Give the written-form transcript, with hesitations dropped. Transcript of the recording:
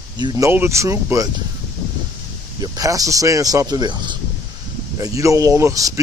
You know the truth, but your pastor saying something else. And you don't want to speak.